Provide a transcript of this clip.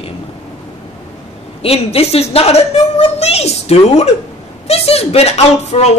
And this is not a new release, dude! This has been out for a